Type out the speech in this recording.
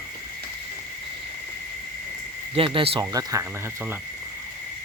แยกได้2กระถางนะครับสำหรับ